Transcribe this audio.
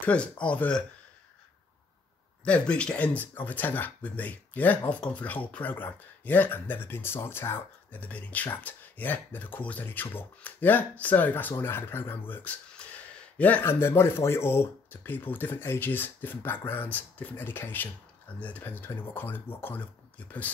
Because they've reached the end of a tether with me, yeah? I've gone through the whole program, yeah? And never been psyched out, never been entrapped, yeah? Never caused any trouble, yeah? So that's why I know how the program works, yeah? And they modify it all to people, different ages, different backgrounds, different education, and it depends depending what kind of your